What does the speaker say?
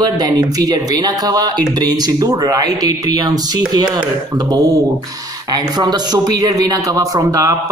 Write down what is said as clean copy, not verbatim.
Then inferior vena cava, it drains into right atrium. See here on the board. And from the superior vena cava, from the